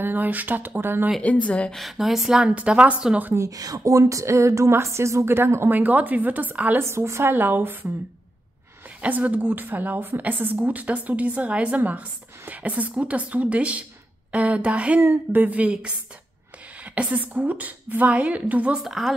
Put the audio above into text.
Eine neue Stadt oder eine neue Insel, neues Land, da warst du noch nie. Und du machst dir so Gedanken, oh mein Gott, wie wird das alles so verlaufen? Es wird gut verlaufen. Es ist gut, dass du diese Reise machst. Es ist gut, dass du dich dahin bewegst. Es ist gut, weil du wirst